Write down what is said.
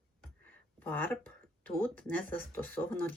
Фарб тут не застосовано.